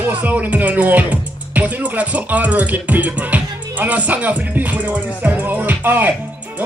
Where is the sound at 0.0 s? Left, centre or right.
Right.